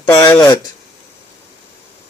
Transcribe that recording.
Pilot.